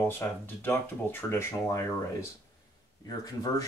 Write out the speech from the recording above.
Also have deductible traditional IRAs. Your conversion